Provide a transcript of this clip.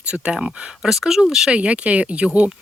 Цю тему. Розкажу лише, як я його.